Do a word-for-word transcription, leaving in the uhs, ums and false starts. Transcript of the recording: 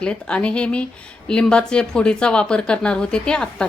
आणि हे मी लिंबाचे फोडीचा वापर करणार होते ते आत्ता.